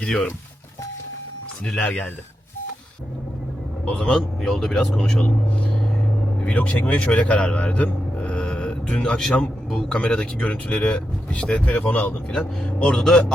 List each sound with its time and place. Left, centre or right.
0.0 s speech: centre
1.6 s speech: centre
3.8 s speech: centre
6.4 s a man's voice: left; by 10.0 s centre
10.0 s speech: centre